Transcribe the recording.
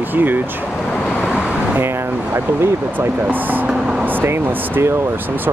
Huge, and I believe it's like a stainless steel or some sort.